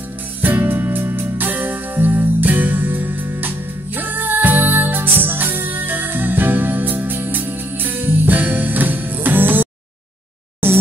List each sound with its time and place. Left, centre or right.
0.4 s music: right